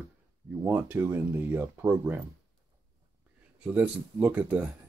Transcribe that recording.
you want to in the program. So let's look at the